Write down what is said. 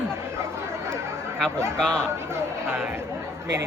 ครับผมก็ เม